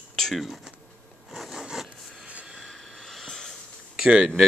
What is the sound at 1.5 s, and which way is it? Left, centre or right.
Rub, centre.